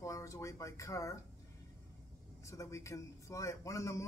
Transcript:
Hours away by car so that we can fly at 1 in the morning.